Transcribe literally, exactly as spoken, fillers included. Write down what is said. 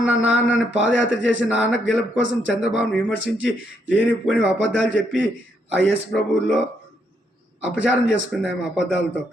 నాన్నని పాదయాత్ర చేసి నాన్న గెలుపు కోసం చంద్రబాబును విమర్శించి లేనిపోని అబద్ధాలు చెప్పి ఆ యేసు ప్రభువులో అపచారం చేసుకుంది ఆమె అబద్ధాలతో.